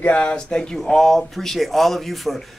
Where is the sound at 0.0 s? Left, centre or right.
Left.